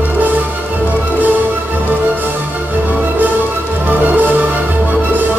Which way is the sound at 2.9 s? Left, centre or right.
Right.